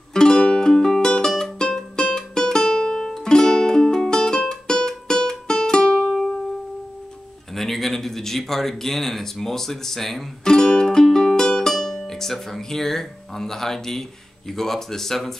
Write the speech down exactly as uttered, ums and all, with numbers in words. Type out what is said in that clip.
And then you're gonna do the G part again, and it's mostly the same, except from here on the high D, you go up to the seventh